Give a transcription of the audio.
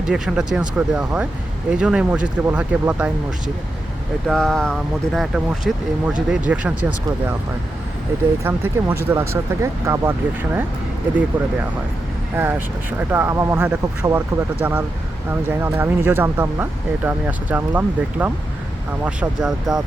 ডিরেকশনটা change করে দেওয়া হয়। এই জন্য এই মসজিদকে বলা হয় কেবলাতাইন মসজিদ। এটা মদিনায় একটা মসজিদ, এই মসজিদে ডিরেকশন চেঞ্জ করে দেওয়া হয়। এটা এখান থেকে মসজিদুল আকসার থেকে কাবা ডিরেকশনে এদিকে করে দেওয়া হয়। এটা আমার মনে হয় এটা খুব সবার খুব একটা জানার, আমি জানি না, অনেক আমি নিজেও জানতাম না, এটা আমি আসলে জানলাম, দেখলাম। আমার সাথে যা।